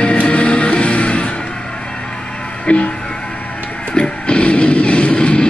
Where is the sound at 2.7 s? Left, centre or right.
Left.